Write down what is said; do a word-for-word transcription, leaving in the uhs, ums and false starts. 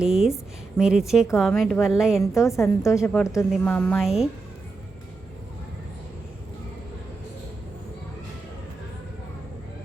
Please. మీరు ఇచ్చే comment వల్ల ఎంతో సంతోషపడుతుంది మా అమ్మాయి.